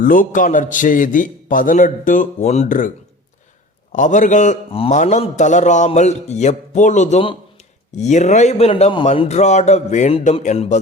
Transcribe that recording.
லூக்கா நற்செய்தி 18:1. அவர்கள் மனம் தளராமல் எப்பொழுதும் இறைவனிடம் மன்றாட வேண்டும் என்பது.